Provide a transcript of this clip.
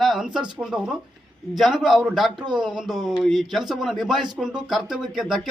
ಅನುಸರಿಸಿಕೊಂಡು ಅವರು ಜನಗಳು, ಅವರು ಡಾಕ್ಟ್ರು ಒಂದು ಈ ಕೆಲಸವನ್ನು ನಿಭಾಯಿಸಿಕೊಂಡು ಕರ್ತವ್ಯಕ್ಕೆ ಧಕ್ಕೆ.